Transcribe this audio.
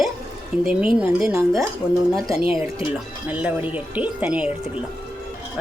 இந்த மீன் வந்து நாங்கள் ஒன்று ஒன்றா தனியாக எடுத்துடலாம். நல்லா வடிகட்டி தனியாக எடுத்துக்கலாம்.